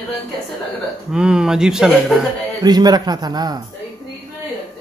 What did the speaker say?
रंग कैसे लग रहा है? अजीब सा लग रहा है। फ्रिज में रखना था ना। फ्रिज में नहीं रखते।